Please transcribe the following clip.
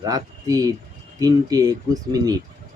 রাত্রির 3টে 21 মিনিট।